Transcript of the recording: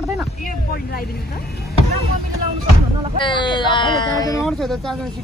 यो बढी लगाइदिनु त। मम्मीले लाउनु सक्नुहुन्न। चारजना आउँछ त, चारजना।